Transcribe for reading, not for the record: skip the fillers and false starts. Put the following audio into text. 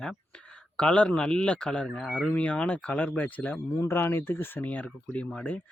Colour நல்ல கலருங்க, அருமையான கலர் பேட்சில் மூன்றாணியத்துக்கு சினையாக இருக்கக்கூடிய மாடு.